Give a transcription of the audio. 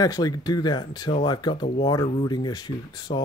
Actually do that until I've got the water rooting issue solved.